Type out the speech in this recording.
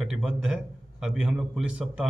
कटिबद्ध है। अभी हम लोग पुलिस सप्ताह।